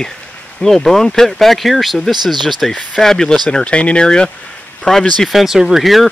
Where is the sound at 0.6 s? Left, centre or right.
Centre.